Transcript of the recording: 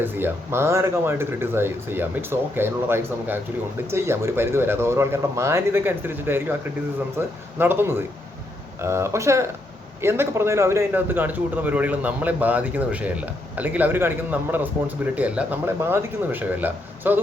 ചെയ്യാം, മാരകമായിട്ട് ക്രിട്ടിസൈസ് ചെയ്യാം, it's okay. അതിനുള്ള റൈറ്റ്സ് നമുക്ക് ആക്ച്വലി ഉണ്ട്, ചെയ്യാം ഒരു പരിധി വരെ. അത് ഓരോ ആൾക്കാരുടെ മാന്യതയ്ക്ക് അനുസരിച്ചിട്ടായിരിക്കും ആ ക്രിറ്റിസിസംസ് നടത്തുന്നത്. പക്ഷേ എന്തൊക്കെ പറഞ്ഞാലും അവർ അതിന്റെ അകത്ത് കാണിച്ചു കൂട്ടുന്ന പരിപാടികൾ നമ്മളെ ബാധിക്കുന്ന വിഷയമല്ല, അല്ലെങ്കിൽ അവർ കാണിക്കുന്ന നമ്മുടെ റെസ്പോൺസിബിലിറ്റി അല്ല, നമ്മളെ ബാധിക്കുന്ന വിഷയമല്ല. സോ അത്.